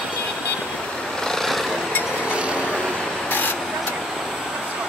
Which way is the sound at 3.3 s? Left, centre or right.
Left.